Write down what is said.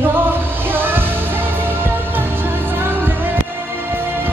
我。